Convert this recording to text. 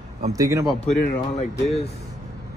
I'm thinking about putting it on like this.